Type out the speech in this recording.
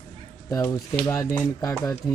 तब उसके बाद एन का कहते।